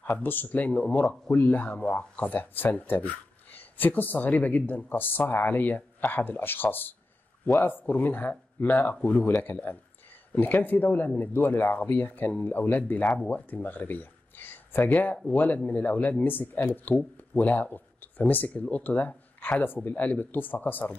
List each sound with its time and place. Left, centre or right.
0.2 s speech: left